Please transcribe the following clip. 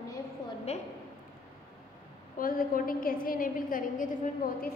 अपने फ़ोन में call recording कैसे इनेबल करेंगे। तो फ्रेंड बहुत ही।